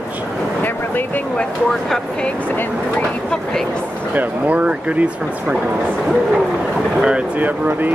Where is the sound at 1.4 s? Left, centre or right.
Centre.